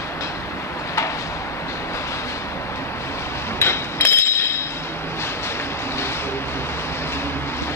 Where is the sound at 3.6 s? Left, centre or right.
Left.